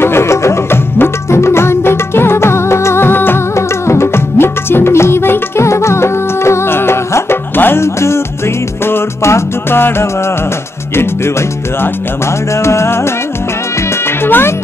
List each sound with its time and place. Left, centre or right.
0.0 s music: left
12.6 s music: left
14.2 s music: left